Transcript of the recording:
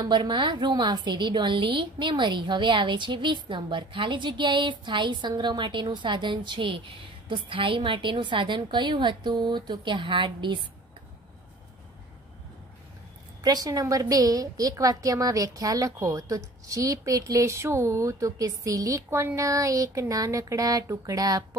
નંબરમાં રોમ આવશે, read only memory. હવે આવે છે 20 નંબર. ખાલી જગ્યાએ સ્થાયી સંગ્રહ માટેનું સાધન છે. તો સ્થાયી માટેનું સાધન કયું હતું? તો કે હાર્ડ ડિસ્ક. પ્રશ્ન નંબર 2, એક વાક્યમાં વ્યાખ્યા લખો. તો ચીપ એટલે શું? તો કે સિલિકોનના એક નાનકડા ટુકડા.